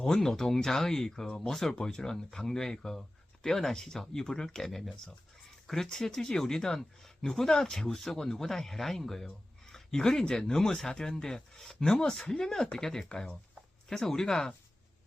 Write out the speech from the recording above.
좋은 노동자의 그 모습을 보여주는 박노해의 그 빼어난 시죠. 이불을 꿰매면서. 그렇듯이 우리는 누구나 제우스고 누구나 헤라인 거예요. 이걸 이제 넘어서야 되는데 넘어서려면 어떻게 해야 될까요? 그래서 우리가